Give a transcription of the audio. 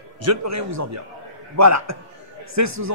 Je ne peux rien vous en dire. Voilà. C'est sous.